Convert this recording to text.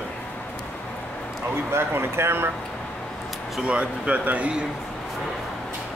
Are we back on the camera? So look, I just got done eating.